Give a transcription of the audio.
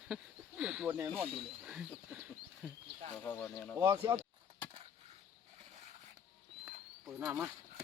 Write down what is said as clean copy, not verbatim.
ไม่ตัวแน่นอนอยู่เลย ออกเสีย เปิดน้ำมา